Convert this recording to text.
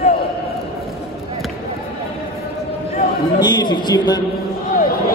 Неэффективно.